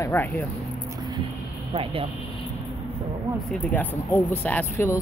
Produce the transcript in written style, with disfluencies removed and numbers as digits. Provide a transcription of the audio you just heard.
Right here. Right there. So I want to see if they got some oversized pillows.